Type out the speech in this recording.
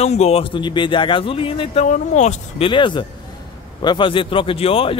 Não gostam de BDA gasolina, então eu não mostro, beleza? Vai fazer troca de óleo.